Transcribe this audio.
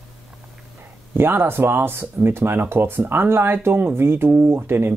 Ja, das war's mit meiner kurzen Anleitung, wie du den